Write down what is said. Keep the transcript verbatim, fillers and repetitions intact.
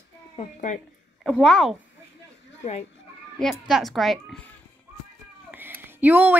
Oh, great. Wow. Great. Yep, that's great. You always.